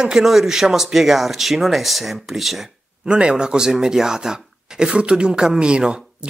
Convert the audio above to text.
Anche noi riusciamo a spiegarci, non è semplice, non è una cosa immediata, è frutto di un cammino, di